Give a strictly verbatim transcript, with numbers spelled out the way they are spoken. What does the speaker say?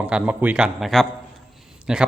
กันมาคุยกันนะครับ นะครับ